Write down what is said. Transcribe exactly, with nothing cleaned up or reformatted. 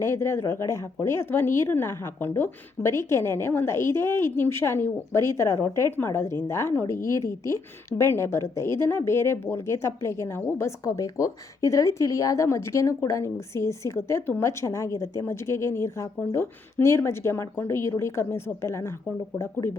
ಇದ್ದರೆ ಅದರೊಳಗಡೆ ಹಾಕ್ಕೊಳ್ಳಿ, ಅಥವಾ ನೀರನ್ನು ಹಾಕ್ಕೊಂಡು ಬರೀ ಕೆನೆನೇ ಒಂದು ಐದೇ ಐದು ನಿಮಿಷ ನೀವು ಬರೀ ಥರ ರೊಟೇಟ್ ಮಾಡೋದ್ರಿಂದ ನೋಡಿ ಈ ರೀತಿ ಬೆಣ್ಣೆ ಬರುತ್ತೆ. ಇದನ್ನು ಬೇರೆ ಬೌಲ್ಗೆ ತಪ್ಪಲೆಗೆ ನಾವು ಬಸ್ಕೋಬೇಕು. ಇದರಲ್ಲಿ ತಿಳಿಯಾದ ಮಜ್ಜಿಗೆನೂ ಕೂಡ ನಿಮ್ಗೆ ಸಿ ಸಿಗುತ್ತೆ, ತುಂಬ ಚೆನ್ನಾಗಿರುತ್ತೆ. ಮಜ್ಜಿಗೆಗೆ ನೀರು ಹಾಕ್ಕೊಂಡು ನೀರು ಮಜ್ಜಿಗೆ ಮಾಡಿಕೊಂಡು ಈರುಳ್ಳಿ ಕರಿಬೇವು ಸೊಪ್ಪೆಲ್ಲನ ಹಾಕ್ಕೊಂಡು ಕೂಡ ಕುಡಿಬೋದು.